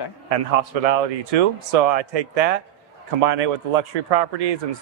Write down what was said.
and hospitality too. So I take that, combine it with the luxury properties, and